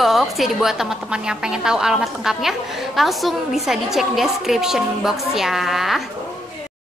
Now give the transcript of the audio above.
Box. Jadi buat teman-teman yang pengen tahu alamat lengkapnya, langsung bisa dicek description box ya.